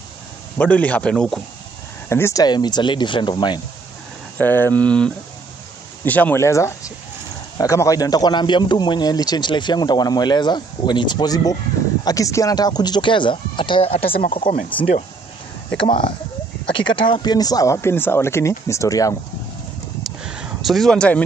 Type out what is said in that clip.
Bado ili happen huku, and this time it's a lady friend of mine. Nishamweleza. Kama kawaida nitakuwa naambia mtu mwenye ili change life yangu, nitakuwa namueleza when it's possible. Akisikia anataka kujitokeza, atasema kwa comments, ndio? Kama akikataa pia ni sawa, pia ni sawa, lakini ni story yangu. So this one time.